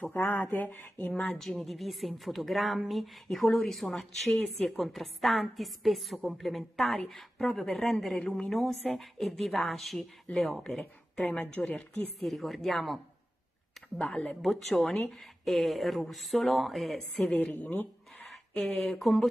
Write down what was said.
Sfocate, immagini divise in fotogrammi, i colori sono accesi e contrastanti, spesso complementari, proprio per rendere luminose e vivaci le opere. Tra i maggiori artisti ricordiamo Balla e Boccioni, Russolo, Severini. Con